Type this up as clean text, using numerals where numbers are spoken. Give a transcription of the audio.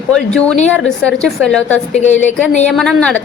ഇപ്പോൾ junior research fellow തസ്തികയിലേക്ക് നിയമനം.